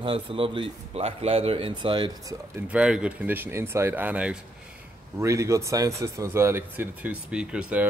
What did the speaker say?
Has the lovely black leather inside. It's in very good condition inside and out. Really good sound system as well. You can see the two speakers there.